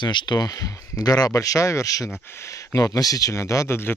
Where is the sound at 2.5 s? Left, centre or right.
Left.